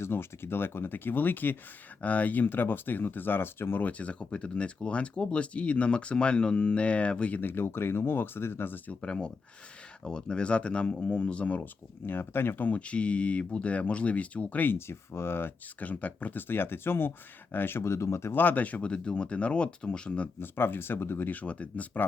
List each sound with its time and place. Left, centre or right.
0.0 s speech: left
3.8 s speech: left
7.3 s speech: left
8.9 s speech: left
12.0 s speech: left
12.8 s speech: left
14.8 s speech: left
15.8 s speech: left
17.8 s speech: left
18.3 s speech: left
20.4 s speech: left
21.2 s speech: left